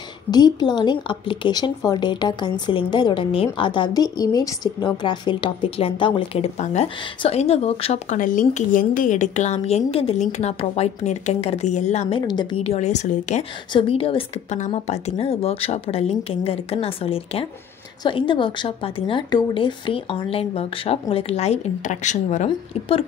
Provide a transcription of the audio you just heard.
Deep learning application for data concealing தான் இதோட name. அதாவது இமேஜ் ஸ்டெக்னோகிராஃபி டாப்பிக்லேருந்து தான் உங்களுக்கு எடுப்பாங்க. ஸோ இந்த ஒர்க் ஷாப்க்கான லிங்க் எங்கே எடுக்கலாம், எங்கே இந்த லிங்க் நான் ப்ரொவைட் பண்ணியிருக்கேங்கிறது எல்லாமே இந்த வீடியோலேயே சொல்லியிருக்கேன். ஸோ வீடியோவை ஸ்கிப் பண்ணாமல் பார்த்தீங்கன்னா இந்த ஒர்க் ஷாப்போட லிங்க் எங்கே இருக்குன்னு நான் சொல்லியிருக்கேன். ஸோ இந்த ஒர்க் ஷாப் பார்த்தீங்கன்னா 2 day free online workshop. உங்களுக்கு லைவ் இன்ட்ராக்ஷன் வரும். இப்போ ஒரு